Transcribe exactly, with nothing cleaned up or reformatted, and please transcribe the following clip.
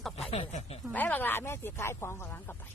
ก็ไปเลยไปบักหลาแม่สิขายของของหลังก็ไป